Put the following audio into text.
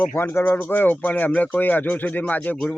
Phone કરવાનું કહ્યો, પણ એમણે કોઈ હજુ સુધીમાં આજે ગુરુ.